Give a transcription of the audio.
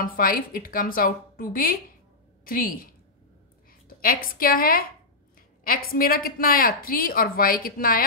5, it comes out to be 3। तो x क्या है, x मेरा कितना आया 3 और y कितना आया।